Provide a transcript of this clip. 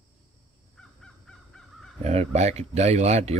Back at daylight, the